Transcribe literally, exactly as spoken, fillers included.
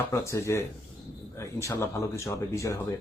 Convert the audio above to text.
থাপড়াচ্ছে যে ইনশাল্লাহ ভালো কিছু হবে, বিজয় হবে।